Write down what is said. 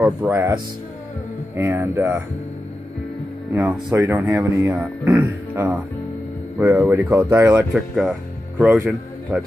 Or brass, and you know, so you don't have any what do you call it, dielectric corrosion type.